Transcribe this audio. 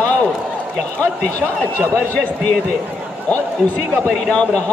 यहाँ दिशा जबरदस्त दिए थे और उसी का परिणाम रहा।